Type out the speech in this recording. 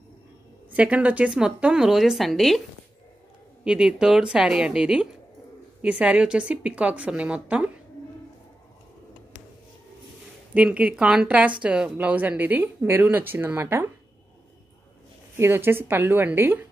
Second వచ్చేసి మొత్తం roses అండి. ఇది థర్డ్ శారీ అండి. ఇది ఈ శారీ వచ్చేసి పికాక్స్ ఉన్నాయి మొత్తం. దీనికి కాంట్రాస్ట్ బ్లౌజ్ అండి. ఇది మెరూన్ వచ్చిందనమాట. ఇది వచ్చేసి పళ్ళు అండి.